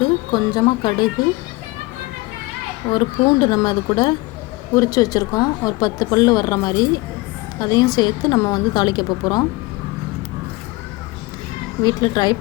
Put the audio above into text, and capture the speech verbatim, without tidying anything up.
கொஞ்சமாக கடுகு, ஒரு பூண்டு நம்ம அது கூட உரித்து வச்சுருக்கோம், ஒரு பத்து பல் வர்ற மாதிரி, அதையும் சேர்த்து நம்ம வந்து தாளிக்க போகிறோம். வீட்டில் ட்ரை.